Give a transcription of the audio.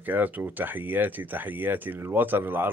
وبركاته. تحياتي تحياتي للوطن العربي.